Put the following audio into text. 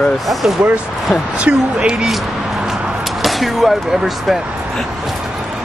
That's the worst 282 I've ever spent.